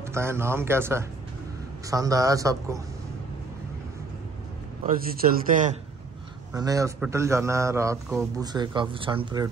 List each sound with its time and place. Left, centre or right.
0.0 s a man's voice: centre
4.8 s a man's voice: right
6.5 s a man's voice: centre